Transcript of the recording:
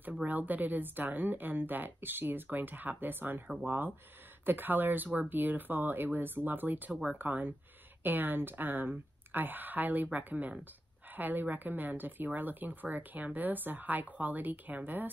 Thrilled that it is done and that she is going to have this on her wall. The colors were beautiful. It was lovely to work on, and I highly recommend if you are looking for a canvas, a high quality canvas.